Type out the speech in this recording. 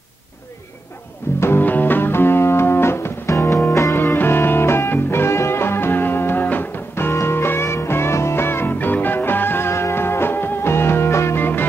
(no speech)